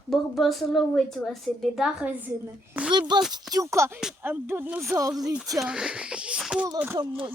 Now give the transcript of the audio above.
Бог благословить вас і біда резини. Вибастюка динозавриця. Школа там.